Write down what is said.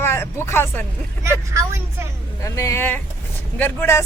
ભૂખાસન. અને ગરગુડા.